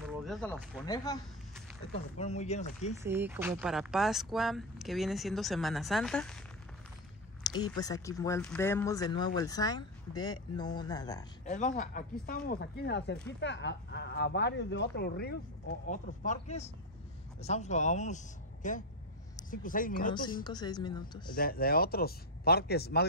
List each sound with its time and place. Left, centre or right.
0.0 s speech: centre
0.8 s speech: centre
2.1 s a man's voice: left
3.0 s speech: centre
7.4 s speech: centre
11.4 s a man's voice: left
20.4 s speech: centre
21.4 s speech: left